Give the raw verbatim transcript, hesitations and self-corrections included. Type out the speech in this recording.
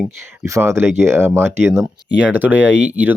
വിഭാഗത്തിലേക്ക് മാറ്റിയെന്നും ഈ അടുത്തിടെയായി ഇരു.